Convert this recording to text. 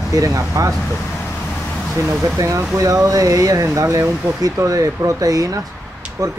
Tiren a pasto, sino que tengan cuidado de ellas en darle un poquito de proteínas, porque